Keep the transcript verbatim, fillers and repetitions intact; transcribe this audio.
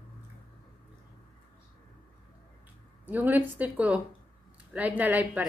Yung lipstick ko, live na live pa rin.